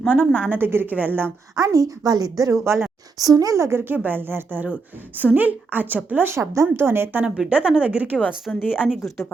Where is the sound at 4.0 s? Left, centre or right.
Right.